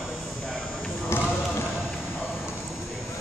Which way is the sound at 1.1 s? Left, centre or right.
Left.